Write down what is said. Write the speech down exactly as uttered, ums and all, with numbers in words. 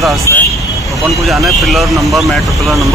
रास्ता है। अपन को जाना है pillar number, metro pillar number.